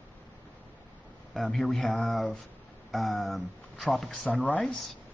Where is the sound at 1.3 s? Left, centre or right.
Centre.